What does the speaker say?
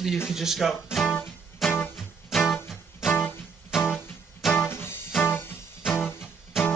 You could just go.